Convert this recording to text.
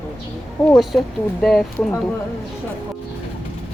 Ось отут, де фундук.